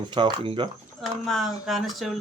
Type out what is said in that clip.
Staff ఇంకా? మా constable.